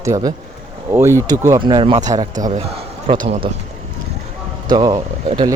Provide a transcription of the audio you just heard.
হবে, ওইটুকু আপনার মাথায় রাখতে হবে প্রথমত। তো এটা।